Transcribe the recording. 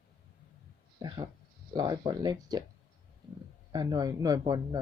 นะครับร้อยบนเลข7หน่วยบน